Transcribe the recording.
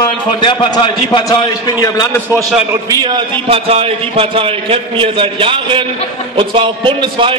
Von der Partei, die Partei, ich bin hier im Landesvorstand und wir, die Partei, kämpfen hier seit Jahren und zwar auch bundesweit.